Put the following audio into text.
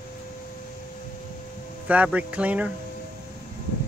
Fabric cleaner.